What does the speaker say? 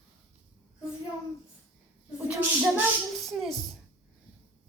Hızlı Uçup gidemez misiniz?